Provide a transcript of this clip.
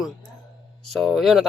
So, yun.